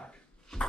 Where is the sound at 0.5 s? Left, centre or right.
Centre.